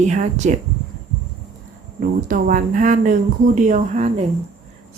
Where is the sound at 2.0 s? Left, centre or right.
Right.